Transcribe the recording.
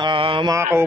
Mga.